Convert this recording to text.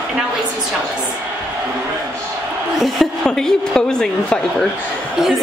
And now Lacey's jealous. Why are you posing, Piper? He's